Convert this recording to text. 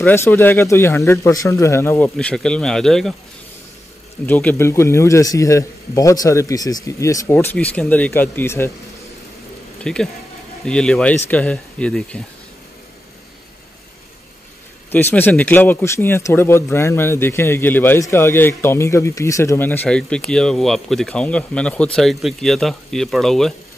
Press हो जाएगा तो ये 100% जो है ना वो अपनी शक्ल में आ जाएगा, जो कि बिल्कुल न्यू जैसी है। बहुत सारे पीसेस की, ये स्पोर्ट्स पीस के अंदर एक आध पीस है, ठीक है। ये लिवाइस का है, ये देखें। तो इसमें से निकला हुआ कुछ नहीं है। थोड़े बहुत ब्रांड मैंने देखे हैं, एक ये लिवाइस का आ गया, एक टॉमी का भी पीस है जो मैंने साइड पे किया हुआ है, वो आपको दिखाऊंगा। मैंने खुद साइड पे किया था, ये पड़ा हुआ है।